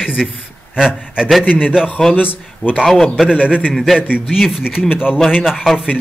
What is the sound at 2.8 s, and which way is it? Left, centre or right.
Speech, centre.